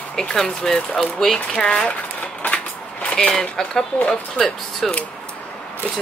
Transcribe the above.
It comes with a wig cap and a couple of clips too, which